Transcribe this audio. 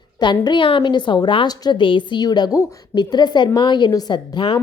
తండ్రి ఆమెను సౌరాష్ట్ర దేశీయుడగు మిత్రశర్మయను.